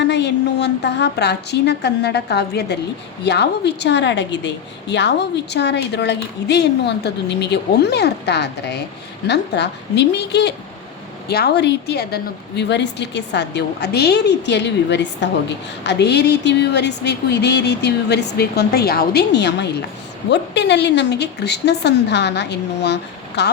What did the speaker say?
ಎನ್ನುವಂತಹ ಪ್ರಾಚೀನ ಕನ್ನಡ ಕಾವ್ಯದಲ್ಲಿ ಯಾವ ವಿಚಾರ ಅಡಗಿದೆ, ಯಾವ ವಿಚಾರ ಇದರೊಳಗೆ ಇದೆ ಎನ್ನುವಂಥದ್ದು ನಿಮಗೆ ಒಮ್ಮೆ ಅರ್ಥ ಆದರೆ, ನಂತರ ನಿಮಗೆ ಯಾವ ರೀತಿ ಅದನ್ನು ವಿವರಿಸಲಿಕ್ಕೆ ಸಾಧ್ಯವೋ ಅದೇ ರೀತಿಯಲ್ಲಿ ವಿವರಿಸ್ತಾ ಹೋಗಿ. ಅದೇ ರೀತಿ ವಿವರಿಸಬೇಕು, ಇದೇ ರೀತಿ ವಿವರಿಸಬೇಕು ಅಂತ ಯಾವುದೇ ನಿಯಮ ಇಲ್ಲ. ಒಟ್ಟಿನಲ್ಲಿ ನಮಗೆ ಕೃಷ್ಣ ಸಂಧಾನ ಎನ್ನುವ ಕಾವ್ಯ.